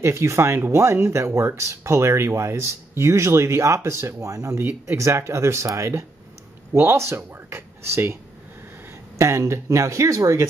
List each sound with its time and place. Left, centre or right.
0.0 s speech: right
9.2 s speech: right